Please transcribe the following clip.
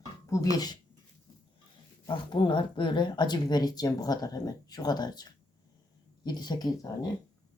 Bu bir. Bak bunlar böyle acı biber içeceğim bu kadar hemen. Şu kadarcık. 7-8 tane.